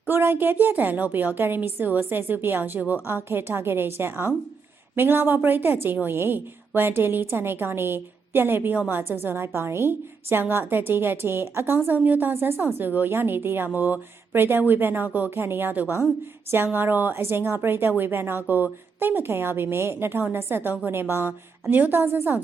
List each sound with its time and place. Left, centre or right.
0.1 s a woman's voice: right